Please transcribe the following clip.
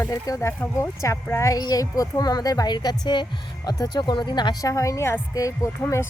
তোমাদেরকেও দেখাবো। চাপড়ায় এই প্রথম আমাদের বাড়ির কাছে, অথচ কোনোদিন আসা হয়নি, আজকে এই প্রথম।